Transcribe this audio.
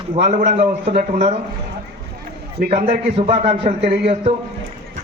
వాళ్ళు కూడా వస్తున్నట్టున్నారు. మీకు అందరికీ శుభాకాంక్షలు తెలియజేస్తూ.